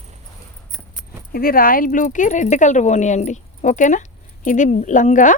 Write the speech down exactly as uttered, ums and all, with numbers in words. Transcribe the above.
ఇది రాయల్ బ్లూకి red colour ఓని అండి, ఓకేనా? ఇది లంగా.